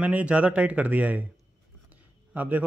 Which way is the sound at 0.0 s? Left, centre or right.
Centre.